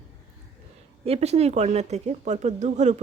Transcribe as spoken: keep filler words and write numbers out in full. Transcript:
এ পাশের এই কর্নার থেকে পরপর দু ঘর উপর।